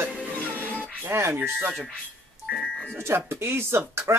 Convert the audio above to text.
Damn, you're such a piece of crap.